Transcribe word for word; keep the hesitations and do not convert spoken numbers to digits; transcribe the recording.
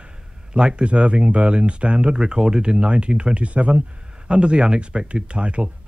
Like this Irving Berlin standard recorded in nineteen twenty-seven under the unexpected title.